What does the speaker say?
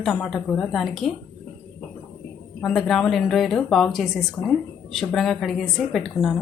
టమాటా కూర. దానికి 100 గ్రాముల ఎండ్రాయిలు బాగు చేసేసుకుని శుభ్రంగా కడిగేసి పెట్టుకున్నాను.